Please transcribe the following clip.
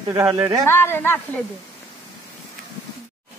रहले रे। ना रे, ना खेले दे।